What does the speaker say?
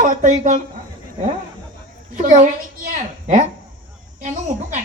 હોત તો ઈ કણ. હે, શું કેવું? યાર. હે? એનું મોઢું.